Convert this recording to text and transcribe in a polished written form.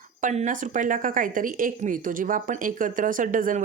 50 रुपयाला का काहीतरी एक मिळतो, जेव्हा आपण एकत्र असं डझन.